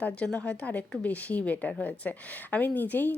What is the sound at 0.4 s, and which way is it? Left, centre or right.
A woman's voice, left.